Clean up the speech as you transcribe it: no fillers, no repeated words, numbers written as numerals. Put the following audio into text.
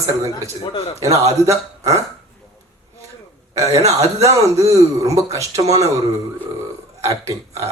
Sir தான் கிடைச்சது. ஏன்னா அதுதான் வந்து ரொம்ப கஷ்டமான ஒரு ஆக்டிங்.